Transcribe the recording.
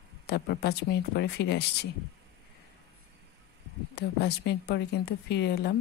তারপর 5 মিনিট পরে ফিরে আসছি। তো 5 মিনিট পরে কিন্তু ফিরে এলাম।